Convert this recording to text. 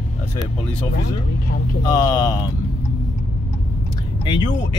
As a police officer. And you